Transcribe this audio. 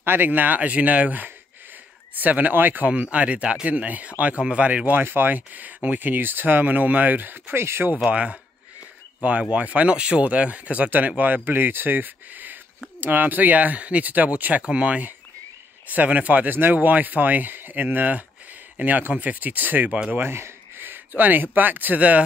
Adding that, as you know, 7 Aikon added that, didn't they? Aikon have added Wi-Fi, and we can use terminal mode, pretty sure via Wi-Fi. Not sure though, because I've done it via Bluetooth. So yeah, need to double check on my 705. There's no Wi-Fi in the Aikon 52, by the way. So anyway, back to the